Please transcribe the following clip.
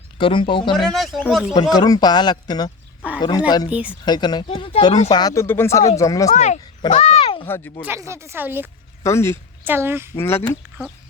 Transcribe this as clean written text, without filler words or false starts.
करून पाहू का नाही? पण करून पाहा लागते ना. करून पाह आहे का नाही? करून पाहत होतो पण साला जमलंच नाही. पण आता हा जी बोला. चल तिथे सावलीत. काऊन जी? चल ना. ऊन लागली? हो.